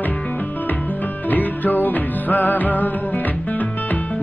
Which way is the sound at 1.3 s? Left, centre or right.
Left.